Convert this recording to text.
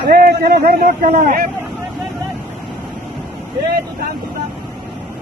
ए, चलो सर, मग चला.